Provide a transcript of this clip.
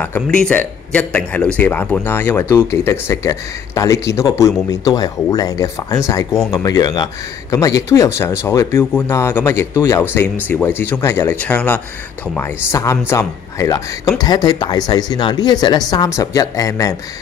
咁呢隻一定係女士嘅版本啦，因為都幾的色嘅。但係你見到個貝母面都係好靚嘅，反晒光咁樣樣啊。咁啊，亦都有上鎖嘅錶冠啦。咁啊，亦都有四五時位置中間日曆窗啦，同埋三針係啦。咁睇一睇大細先啦。呢一隻咧31 mm。